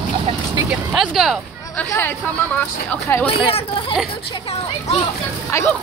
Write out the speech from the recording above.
Okay, speak it. Let's go. Okay, tell Mama. Okay, But yeah, go ahead and go check out. I go.